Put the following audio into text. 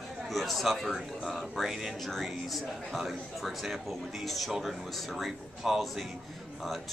Who have suffered brain injuries, for example, with these children with cerebral palsy.